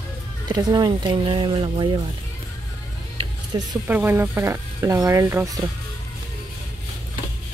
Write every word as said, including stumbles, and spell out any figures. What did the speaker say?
tres noventa y nueve me la voy a llevar. Este es súper bueno para lavar el rostro.